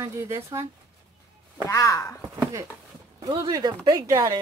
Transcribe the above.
Want to do this one? Yeah. Okay. We'll do the big daddy.